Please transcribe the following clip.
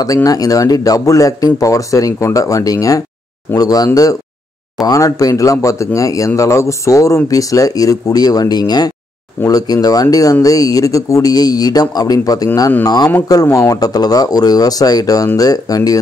பார்த்தீங்கன்னா இந்த வண்டி double acting power steering கொண்ட வண்டிங்க. உங்களுக்கு வந்து பானட் பெயிண்ட்லாம் பார்த்துக்குங்க, எந்த அளவுக்கு ஷோரூம் பீஸில் இருக்கக்கூடிய வண்டிங்க. உங்களுக்கு இந்த வண்டி வந்து இருக்கக்கூடிய இடம் அப்படின்னு பார்த்தீங்கன்னா நாமக்கல் மாவட்டத்தில் தான் ஒரு விவசாயிகிட்ட வந்து வண்டி.